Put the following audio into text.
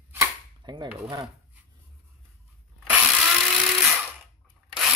Thắng đầy đủ ha.